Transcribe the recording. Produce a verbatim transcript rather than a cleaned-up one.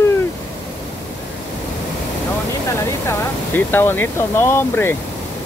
Está bonita la vista, ¿verdad? Sí, está bonito, no, hombre.